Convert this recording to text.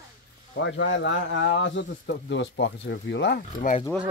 Pode, vai lá. As outras duas porcas você viu lá? Tem mais duas.